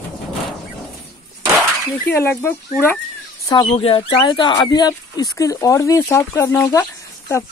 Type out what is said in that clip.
देखिए लगभग पूरा साफ हो गया। चाहे तो अभी आप इसके और भी साफ करना होगा तो आप।